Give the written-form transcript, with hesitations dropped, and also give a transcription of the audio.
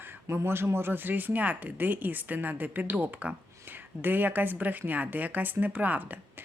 Ми можемо розрізняти, де істина, де підробка, де якась брехня, де якась неправда.